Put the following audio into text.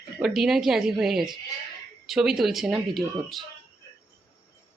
ওর dinner কি আজকে হয়ে গেছে? ছবি তুলছে না ভিডিও করছে?